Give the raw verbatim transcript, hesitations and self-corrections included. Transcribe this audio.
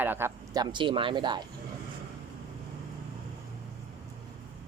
หรอกครับจำชื่อไม้ไม่ได้